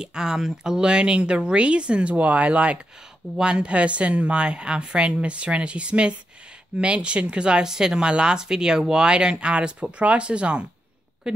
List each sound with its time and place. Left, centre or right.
0.0 s speech: centre
11.3 s speech: centre